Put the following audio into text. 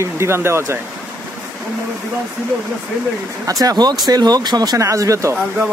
Demand দেওয়া যায়। আচ্ছা হোক, সেল হোক, সমস্যা নেই, আসবে তো।